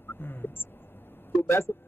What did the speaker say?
तो मैं।